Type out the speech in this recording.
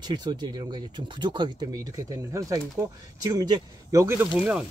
질소질 이런 게 이제 좀 부족하기 때문에 이렇게 되는 현상이고, 지금 이제 여기도 보면.